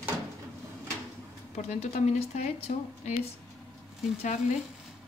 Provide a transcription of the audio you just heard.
Por dentro también está hecho, es pincharle.